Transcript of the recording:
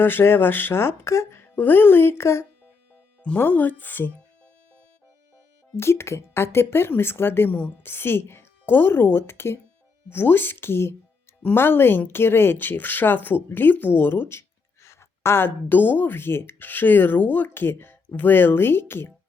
Рожева шапка велика. Молодці. Дітки, а тепер ми складемо всі короткі, вузькі, маленькі речі в шафу ліворуч, а довгі, широкі, великі.